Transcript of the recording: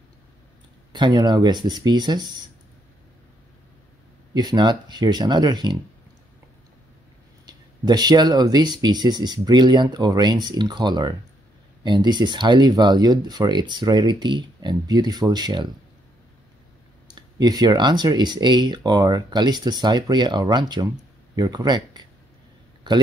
Can you now guess the species? If not, here's another hint. The shell of this species is brilliant orange in color, and this is highly valued for its rarity and beautiful shell. If your answer is A or Callistocyprea aurantium, you're correct.